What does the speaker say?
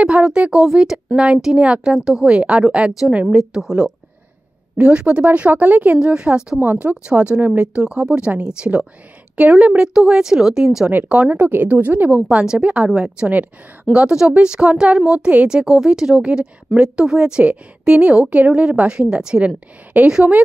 ভারতে কোভিড-19-এ আক্রান্ত হয়ে আরও একজনের মৃত্যু হল। বৃহস্পতিবার সকালে কেন্দ্রীয় স্বাস্থ্য মন্ত্রক 6 জনের মৃত্যুর খবর জানিয়েছিল। কেরলে মৃত্যু হয়েছিল 3 জনের, কর্ণাটকে 2 জন এবং পাঞ্জাবে আরও একজনের। গত 24 ঘন্টার মধ্যে যে কোভিড রোগীর মৃত্যু হয়েছে তিনিও কেরলের বাসিন্দা ছিলেন। এই সময়ে।